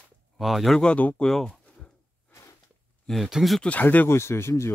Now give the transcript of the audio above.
와, 열과도 없고요. 예, 등숙도 잘 되고 있어요, 심지어.